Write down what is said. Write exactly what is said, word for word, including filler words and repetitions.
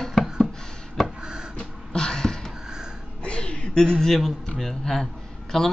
Ne diyeceğimi unuttum ya. He. Kanalıma